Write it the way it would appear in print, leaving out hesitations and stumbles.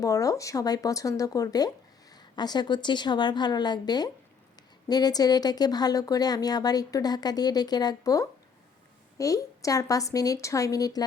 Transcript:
বড় সবাই পছন্দ করবে। আশা করছি সবার ভালো লাগবে। নেড়ে চেড়ে এটাকে ভালো করে আমি আবার একটু ঢাকা দিয়ে ডেকে রাখবো। এই 4-5 মিনিট 6 মিনিট।